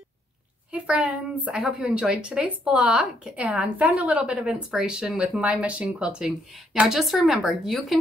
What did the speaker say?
Hey friends, I hope you enjoyed today's block and found a little bit of inspiration with my machine quilting. Now just remember, you can